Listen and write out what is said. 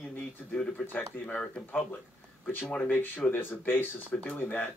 You need to do to protect the American public, but you want to make sure there's a basis for doing that.